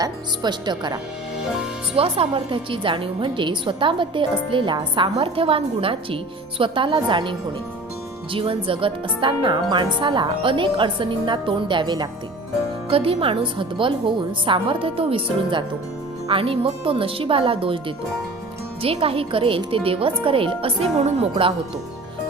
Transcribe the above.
स्पष्ट करा. स्वसामर्थ्याची जाणीव म्हणजे स्वतःमध्ये असलेल्या सामर्थ्यवान गुणाची स्वतःला जाणीव होणे. जीवन जगत असताना माणसाला अनेक अडचणींना तोंड द्यावे लागते. कधी माणूस हतबल होऊन सामर्थ्य तो विसरून जातो आणि मग तो नशिबाला दोष देतो. जे काही करेल ते देवच करेल असे म्हणून मोकळा होतो.